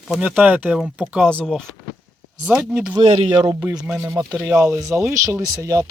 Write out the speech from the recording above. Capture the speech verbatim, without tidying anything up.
Пам'ятаєте, я вам показував задні двері я робив, в мене матеріали залишилися. Я